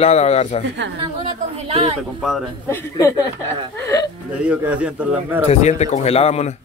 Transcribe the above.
Garza. Una mona congelada. Triste, compadre. Le digo que se siente la mera. Se siente congelada, mona.